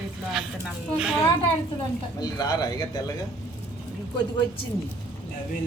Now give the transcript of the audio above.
ఇట్లా అంత నల్ల ఆట ఆడుతుందంట. మళ్ళీ రారా ఇక తెల్లగా. కొద్దిగా వచ్చింది.